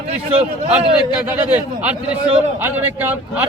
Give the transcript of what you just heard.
3800 8 টাকা দে, 3800 8 টাকা।